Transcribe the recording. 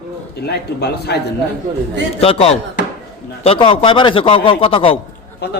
Light ভালো size না। তুই কও, তুই কও, কয়বার এসে কও, কও কথা কও। কথা।